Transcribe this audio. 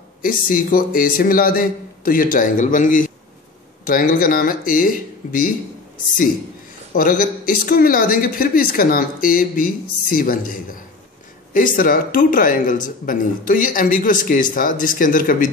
इस सी को ए से मिला दें तो ये ट्रायंगल बन गई। ट्रायंगल का नाम है ABC, और अगर इसको मिला देंगे फिर भी इसका नाम ABC बन जाएगा। इस तरह टू ट्रायंगल्स बनी। तो ये एम्बिगुअस केस था जिसके अंदर कभी।